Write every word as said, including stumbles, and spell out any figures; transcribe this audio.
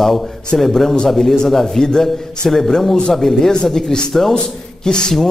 Celebramos a beleza da vida, celebramos a beleza de cristãos que se unem.